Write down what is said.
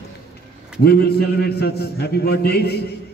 We will celebrate such happy birthdays.